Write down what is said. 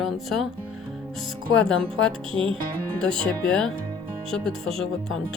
Gorąco składam płatki do siebie, żeby tworzyły poncho.